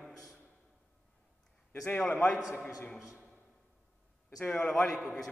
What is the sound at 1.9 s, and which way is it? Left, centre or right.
A man's voice, left.